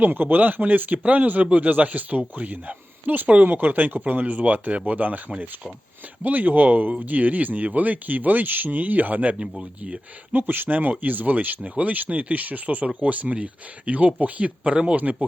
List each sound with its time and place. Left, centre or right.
0.0 s speech: right
6.2 s speech: right
10.3 s speech: right